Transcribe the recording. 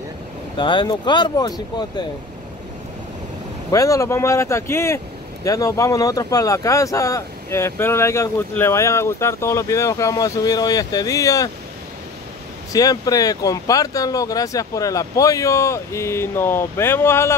Estás en un carbo, chicote. Bueno, los vamos a ver hasta aquí. Ya nos vamos nosotros para la casa. Espero le vayan a gustar todos los videos que vamos a subir hoy este día. Siempre compártanlo. Gracias por el apoyo y nos vemos a la